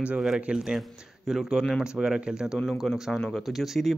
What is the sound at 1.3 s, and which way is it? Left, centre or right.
Speech, centre.